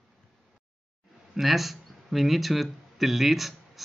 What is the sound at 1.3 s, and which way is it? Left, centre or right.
Speech, centre.